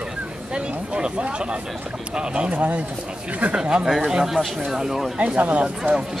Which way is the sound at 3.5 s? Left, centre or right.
Right.